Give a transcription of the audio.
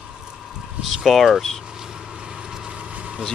Scars. As